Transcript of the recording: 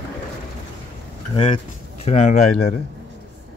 Evet, tren rayları.